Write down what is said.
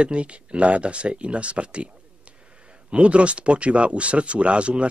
Pravednik nada se i na smrti. Mudrost počiva u srcu razumna.